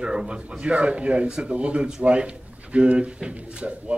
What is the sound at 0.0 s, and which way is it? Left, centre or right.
Speech, centre.